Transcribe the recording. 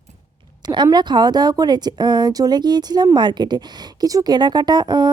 আমরা খাওয়া দাওয়া করে চলে গিয়েছিলাম মার্কেটে কিছু কেনাকাটা।